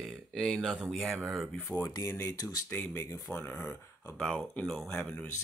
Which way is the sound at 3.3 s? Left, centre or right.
Left.